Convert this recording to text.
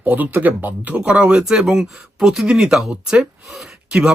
পদত্যাগে বাধ্য করা হয়েছে এবং প্রতিদিনই তা হচ্ছে। কিভাবে?